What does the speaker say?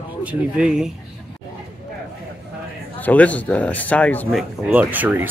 TV. So this is the Seismic Luxury